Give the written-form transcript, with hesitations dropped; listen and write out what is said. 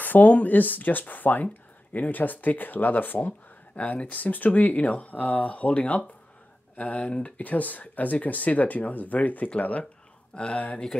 Foam is just fine. You know, it has thick leather foam and it seems to be, you know, holding up, and it has, as you can see that, you know, it's very thick leather, and you can